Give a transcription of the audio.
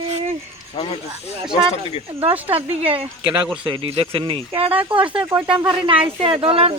10টার দিকে। কেডা করছে এটি দেখছেন নি? কেডা করছে কইতাম পারি না, আইছে দলার।